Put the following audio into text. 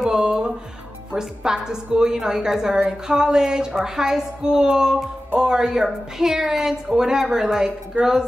For back to school, you know, you guys are in college or high school or your parents or whatever. Like, girls